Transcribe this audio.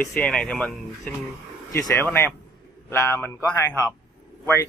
Xe này thì mình xin chia sẻ với anh em là mình có hai hộp quay.